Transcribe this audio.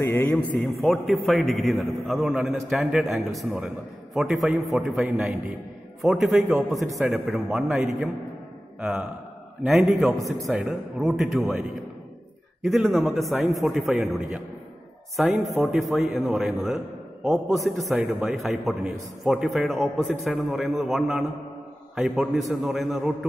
എയും സിയും 45 ഡിഗ്രി എന്നെടുത്തു. അതുകൊണ്ടാണ് ഇതിനെ സ്റ്റാൻഡേർഡ് ആംഗിൾസ് എന്ന് പറയുന്നത്. 45ഉം 45ഉം 90യും. 45ക്ക് ഓപ്പോസിറ്റ് സൈഡ് എപ്പോഴും 1 ആയിരിക്കും, 90ക്ക് ഓപ്പോസിറ്റ് സൈഡ് √2 ആയിരിക്കും. ഇതിൽ നമുക്ക് സൈൻ 45 കണ്ടുപിടിക്കാം. സൈൻ 45 എന്ന് പറയുന്നത് opposite side by hypotenuse. 45യുടെ opposite side എന്ന് പറയുന്നത് 1 ആണ്, ഹൈപ്പോട്ടന്യൂസ് എന്ന് പറയുന്നത് √2.